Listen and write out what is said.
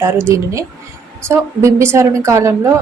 దీనిని. సో బింబిసారుని కాలంలో.